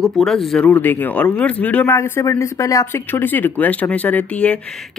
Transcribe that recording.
को पूरा ज़रूर देखें। और व्यूअर्स, वीडियो में आगे से बढ़ने से पहले आपसे एक छोटी सी रिक्वेस्ट हमेशा रहती है कि